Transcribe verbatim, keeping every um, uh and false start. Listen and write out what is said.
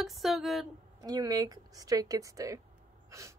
Looks so good. You make Stray Kids Day.